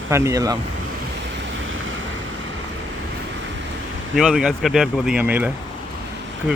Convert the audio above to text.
தண்ணி எல்லாம். இங்கே பாருங்க, ஐஸ் கட்டியாக இருக்குது பார்த்தீங்க மேலே.